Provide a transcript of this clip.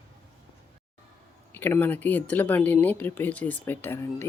ఇక్కడ మనకి ఎద్దుల బండిని ప్రిపేర్ చేసి పెట్టారండి.